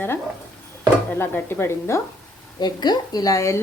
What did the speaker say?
ఎలా గట్టిపడిందో ఎగ్ ఇలా.